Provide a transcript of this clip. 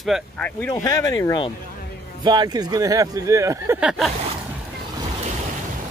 But we don't have any rum. Vodka's gonna have to do.